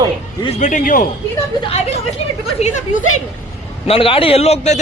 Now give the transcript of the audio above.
He is beating you. He's abusing. I will obviously beat because he's abusing. ನನ್ನ ಗಾಡಿ ಎಲ್ಲಿ ಹೋಗ್ತೈತೆ?